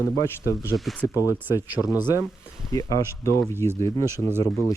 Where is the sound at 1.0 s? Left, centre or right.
Right.